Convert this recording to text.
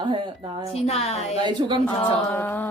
진아의 나의 조강지처. 아.